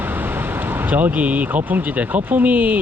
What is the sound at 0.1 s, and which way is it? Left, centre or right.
Speech, right.